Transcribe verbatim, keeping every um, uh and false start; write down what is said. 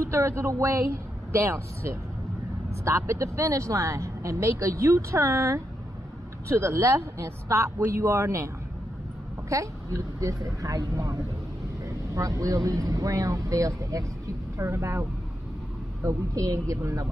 Two-thirds of the way, downshift. Stop at the finish line and make a U-turn to the left and stop where you are now. Okay? Use the distance how you want it. Front wheel leaves the ground, fails to execute the turnabout, but we can give them another.